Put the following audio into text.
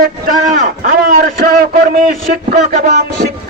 যারা আমার সহকর্মী শিক্ষক এবং।